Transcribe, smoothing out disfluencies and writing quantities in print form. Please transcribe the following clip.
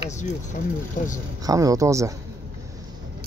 Yo'q, hamma yo'q toza. Hamma yo'q toza.